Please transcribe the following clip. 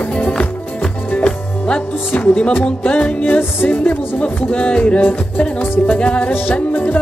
Lá do cimo de uma montanha acendemos uma fogueira para não se apagar a chama que dá.